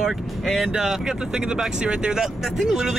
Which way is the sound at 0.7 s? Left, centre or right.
Centre.